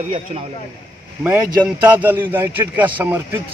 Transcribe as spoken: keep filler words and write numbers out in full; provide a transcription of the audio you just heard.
अभी आप चुनाव लड़ेंगे? मैं जनता दल यूनाइटेड का समर्पित।